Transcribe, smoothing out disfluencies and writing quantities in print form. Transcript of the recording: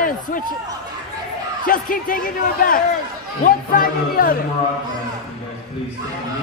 Switch it. Just keep taking to her back. One side to the other. Please.